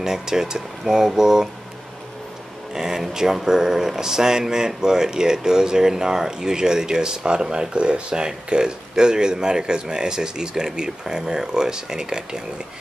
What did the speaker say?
Connector to the mobile and jumper assignment, but yeah, those are not usually just automatically assigned because it doesn't really matter because my SSD is going to be the primary OS any goddamn way.